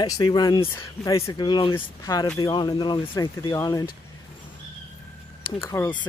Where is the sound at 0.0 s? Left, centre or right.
Centre.